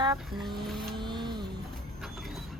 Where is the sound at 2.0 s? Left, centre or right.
Centre.